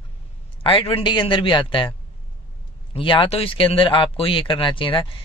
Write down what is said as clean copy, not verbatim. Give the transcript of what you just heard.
i20 के अंदर भी आता है। या तो इसके अंदर आपको ये करना चाहिए था।